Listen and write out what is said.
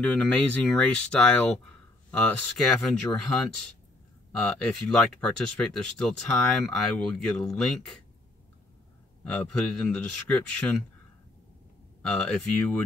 Do an Amazing Race style scavenger hunt. If you'd like to participate, there's still time. I will get a link, put it in the description. If you would